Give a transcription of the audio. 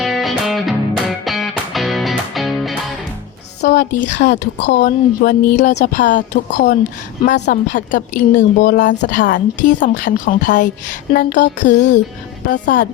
สวัสดีค่ะทุกคน วันนี้เราจะพาทุกคนมาสัมผัสกับอีกหนึ่งโบราณสถานที่สำคัญของไทย นั่นก็คือ ปราสาท